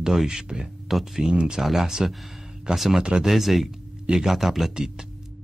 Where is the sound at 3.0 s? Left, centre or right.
Right.